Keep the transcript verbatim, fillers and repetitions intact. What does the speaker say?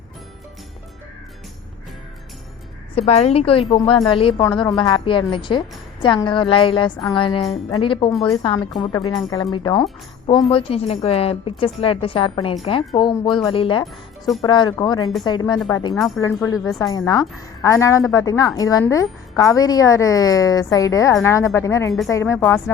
சரி, பழனி கோயில் போகும்போது அந்த வழியே போனதும் ரொம்ப ஹாப்பியாக இருந்துச்சு. சரி, அங்கே லைல அங்கே வண்டியில் போகும்போதே சாமி கும்பிட்டு அப்படி நாங்கள் கிளம்பிட்டோம். போகும்போது சின்ன சின்ன பிக்சர்ஸ்லாம் எடுத்து ஷேர் பண்ணியிருக்கேன். போகும்போது வழியில் சூப்பராக இருக்கும். ரெண்டு சைடுமே வந்து பார்த்திங்கன்னா full and full விவசாயம் தான். அதனால் வந்து பார்த்திங்கன்னா இது வந்து காவேரி ஆறு சைடு. அதனால் வந்து பார்த்திங்கன்னா ரெண்டு சைடுமே பாசன.